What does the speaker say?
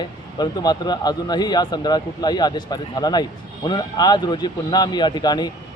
परंतु मात्र अजूनही या संदर्भात कुठलाही आदेश पारित झाला नाही. म्हणून आज रोजी पुन्हा आम्ही या ठिकाणी.